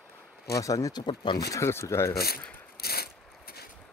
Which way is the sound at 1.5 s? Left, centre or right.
Left.